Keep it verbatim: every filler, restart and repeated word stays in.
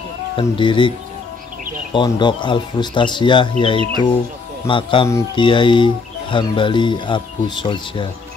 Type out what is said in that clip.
Pendiri Pondok Al-Frustasiyah, yaitu makam Kiai Hambali Abu Soja.